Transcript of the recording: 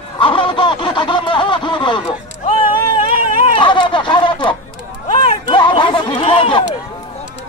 আপোনালোকে এইখিনি থাকিলে মহো ৰাখিব নোৱাৰিব। চাই দিয়ক, চাই দিয়ক, দিয়ক।